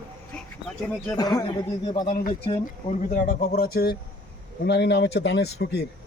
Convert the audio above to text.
গাছের নিচে বড় যে বেদিয়ে দিয়ে বাঁধানো দেখছেন, ওর ভিতরে একটা কবর আছে। ওনারই নাম হচ্ছে দানেশ ফকির।